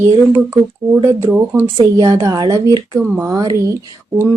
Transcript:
எறும்புக்கு கூட துரோகம் செய்யாத அளவிற்கு மாறி உன்.